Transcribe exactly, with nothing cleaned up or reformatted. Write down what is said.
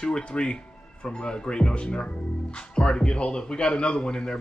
Two or three from uh, Great Notion. They're hard to get hold of. We got another one in there.